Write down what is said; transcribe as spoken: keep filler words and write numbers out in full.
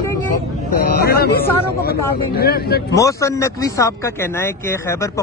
देंगे, हम भी सारों को बता देंगे। मोहसिन नकवी साहब का कहना है कि खैबर।